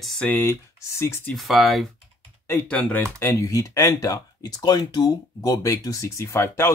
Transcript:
Say 65,800 and you hit enter, it's going to go back to 65,000.